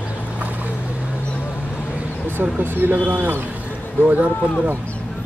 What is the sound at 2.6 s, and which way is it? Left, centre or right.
A man's voice, right.